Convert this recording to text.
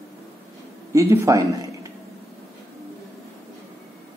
is finite.